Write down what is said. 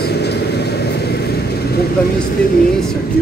Um pouco da minha experiência aqui.